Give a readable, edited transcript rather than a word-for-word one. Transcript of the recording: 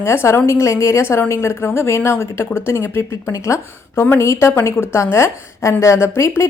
சரௌண்டிங்கில், எங்கள் ஏரியா சரௌண்டிங்கில் இருக்கிறவங்க வேணா அவங்க கிட்ட கொடுத்து நீங்கள் ப்ரீப்ளீட் பண்ணிக்கலாம். ரொம்ப நீட்டாக பண்ணி கொடுத்தாங்க. அண்ட் அந்த ப்ரீப்ளீட்.